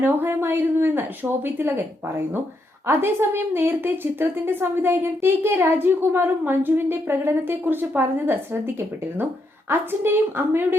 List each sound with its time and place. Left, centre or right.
0.0 s a woman's voice: right